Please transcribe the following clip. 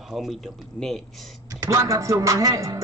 Homie, don't be next. Block, I tilt my hat.